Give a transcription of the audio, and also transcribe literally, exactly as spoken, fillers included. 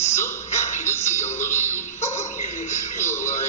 So happy to see all of you. Well, I